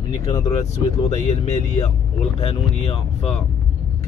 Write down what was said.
ملي كنهضروا على تسويه الوضعية المالية والقانونيه.